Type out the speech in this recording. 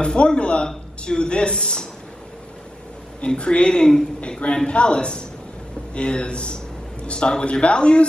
The formula to this in creating a grand palace is you start with your values.